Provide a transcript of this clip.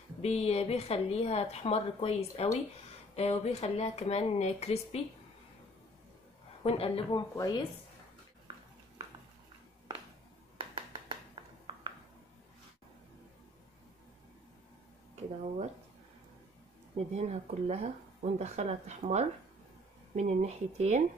بيخليها تحمر كويس قوي، وبيخليها كمان كريسبي. ونقلبهم كويس. كده اهوت، ندهنها كلها وندخلها تحمر من الناحيتين.